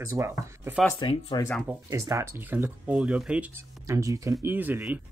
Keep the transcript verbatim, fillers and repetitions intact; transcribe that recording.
as well. The first thing, for example, is that you can look at all your pages and you can easily